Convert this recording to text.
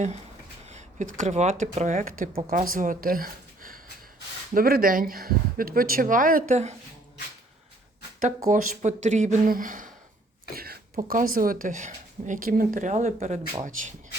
Відкривати проекти, показувати. Добрий день. Відпочиваєте? Також потрібно показувати, які матеріали передбачені.